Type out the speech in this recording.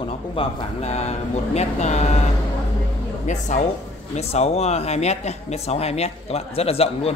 Nó cũng vào khoảng là 1 mét, mét 6, mét 6 2 mét nhé, mét 6 2 mét các bạn, rất là rộng luôn.